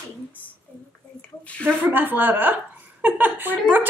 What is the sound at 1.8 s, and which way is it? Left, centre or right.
A woman's voice, right.